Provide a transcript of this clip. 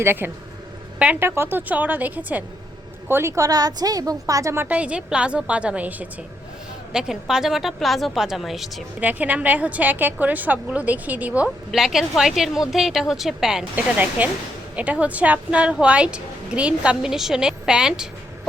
দেখেন প্যান্টটা কত চওড়া দেখেছেন, কলি করা আছে এবং পাজামাটা এই যে প্লাজো পাজামা এসেছে। দেখেন পাজামাটা প্লাজো পাজামা এসেছে। দেখেন আমরা হচ্ছে এক এক করে সবগুলো দেখিয়ে দিব। ব্ল্যাক এন্ড হোয়াইটের মধ্যে এটা হচ্ছে প্যান্ট। এটা দেখেন, এটা হচ্ছে আপনার হোয়াইট গ্রিন কম্বিনেশনে প্যান্ট।